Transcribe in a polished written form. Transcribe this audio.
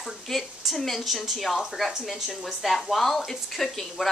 Forgot to mention to y'all, was that while it's cooking, what